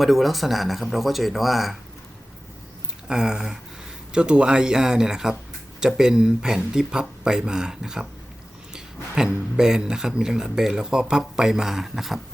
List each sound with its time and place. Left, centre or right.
0.0 s speech: centre
3.1 s speech: centre